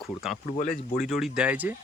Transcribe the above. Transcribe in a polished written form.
কাঁকুড় বলে বড়ি টড়ি দেয় যে।